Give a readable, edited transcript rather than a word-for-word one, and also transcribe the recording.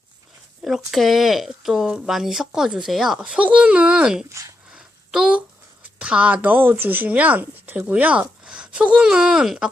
이렇게 또 많이 섞어주세요. 소금은 또 다 넣어주시면 되고요. 소금은